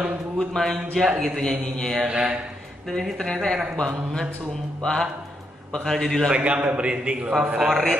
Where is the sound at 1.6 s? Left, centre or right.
Centre.